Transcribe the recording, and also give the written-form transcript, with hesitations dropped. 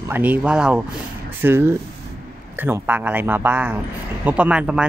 อันนี้ว่าเราซื้อ ขนมปังอะไรมาบ้าง งบประมาณประมาณ